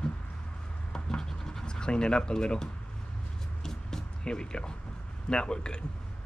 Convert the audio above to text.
Let's clean it up a little. Here we go. Now we're good.